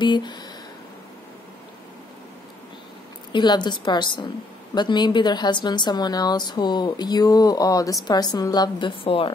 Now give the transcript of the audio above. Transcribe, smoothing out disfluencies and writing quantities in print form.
You love this person, but maybe there has been someone else who you or this person loved before.